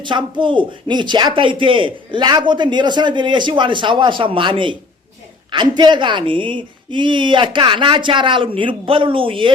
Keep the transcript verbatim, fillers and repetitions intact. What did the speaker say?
చంపు నీ చేత అయితే, లేకపోతే నిరసన తెలియజేసి వాని సవాసం మానేయి. అంతేగాని ఈ యొక్క అనాచారాలు నిర్బలులు ఏ.